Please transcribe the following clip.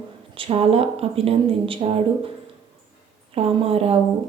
చాలా అభినందించాడు రామారావు.